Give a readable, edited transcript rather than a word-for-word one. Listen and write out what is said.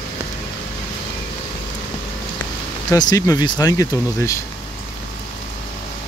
Da sieht man, wie es reingedonnert ist.